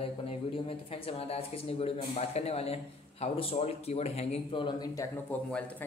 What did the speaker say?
एक नई वीडियो में। तो फ्रेंड्स, हमारे आज के इस नई वीडियो में हम बात करने वाले हैं how to solve keyboard hanging problem in Tecno Pop mobile. तो।